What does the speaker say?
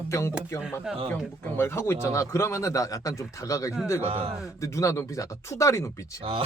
북경 북경 막 북경 북경 막 하고 있잖아. 그러면은 나 약간 좀 다가가기 힘들거든. 근데 누나 눈빛이 약간 투다리 눈빛이야.